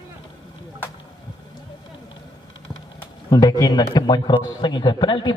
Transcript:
ᱞᱮᱠᱤᱱ ᱟᱹᱰᱤ ᱢᱚᱡᱽ क्रॉस संगी पेनल्टी।